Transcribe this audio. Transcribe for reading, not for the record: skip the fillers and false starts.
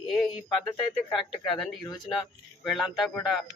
ఈ పద్ధతి అయితే కరెక్ట్ కాదండి. ఈ రోజున వీళ్ళంతా కూడా.